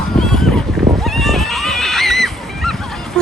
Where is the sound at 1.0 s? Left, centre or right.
Centre.